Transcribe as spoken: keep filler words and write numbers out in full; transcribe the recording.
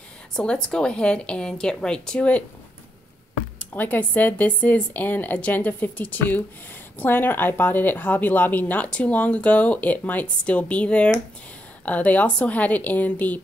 So let's go ahead and get right to it. Like I said, this is an Agenda fifty-two planner. I bought it at Hobby Lobby not too long ago. It might still be there. Uh, they also had it in the